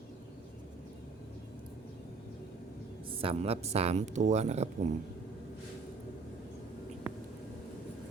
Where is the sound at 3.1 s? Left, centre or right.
Right.